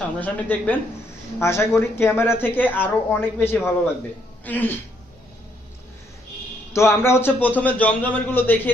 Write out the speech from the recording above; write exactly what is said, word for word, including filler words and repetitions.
সামনাসামনি দেখবেন, আশা করি ক্যামেরা থেকে আরো অনেক বেশি ভালো লাগবে। তো আমরা হচ্ছে প্রথমে জমজমের গুলো দেখিয়ে।